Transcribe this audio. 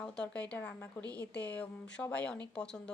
লাউ তরকারিটা রান্না করি, এতে সবাই অনেক পছন্দ।